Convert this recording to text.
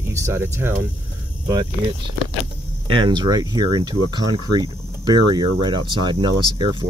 East side of town, but it ends right here into a concrete barrier right outside Nellis Air Force.